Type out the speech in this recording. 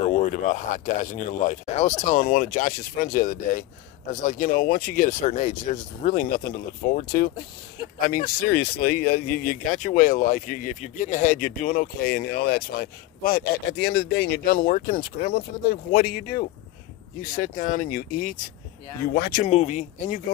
Worried about hot guys in your life. I was telling one of Josh's friends the other day, I was like, you know, once you get a certain age, there's really nothing to look forward to. I mean, seriously, you got your way of life. If you're getting ahead, you're doing okay, and all that's fine. But at the end of the day, and you're done working and scrambling for the day, what do you do? You sit down and you eat, you watch a movie, and you go